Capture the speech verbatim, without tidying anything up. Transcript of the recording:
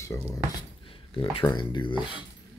So I'm just gonna try and do this.